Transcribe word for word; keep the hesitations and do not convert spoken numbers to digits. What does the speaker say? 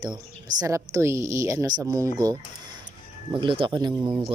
Ito. Masarap to i, i- ano sa munggo. Magluto ako ng munggo.